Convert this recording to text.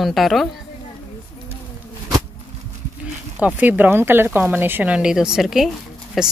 ఉంటారు. Coffee brown colour combination అండి ఇది వచ్చరికి.